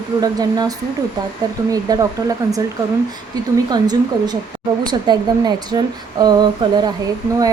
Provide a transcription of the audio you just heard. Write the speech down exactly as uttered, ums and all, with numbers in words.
Product ज्यांना सूट होतात, तर तुम्ही एकदा डॉक्टरला कन्सल्ट करून ती तुम्ही कन्झ्युम करू शकता. बघू शकता, एकदम नॅचरल कलर आहेत, नो.